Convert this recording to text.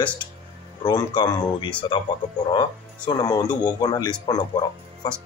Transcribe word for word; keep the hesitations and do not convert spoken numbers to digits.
Best romcom மூவிஸை தான் பார்க்க போகிறோம். ஸோ நம்ம வந்து ஒவ்வொன்றா லிஸ்ட் பண்ண போகிறோம். ஃபஸ்ட்.